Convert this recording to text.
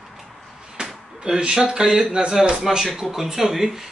Siatka jedna zaraz ma się ku końcowi.